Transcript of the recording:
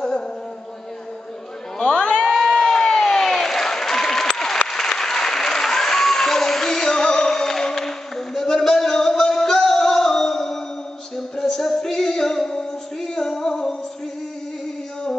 ¡Ole! Cerca del río, donde duermen los barcos, siempre hace frío, frío, frío.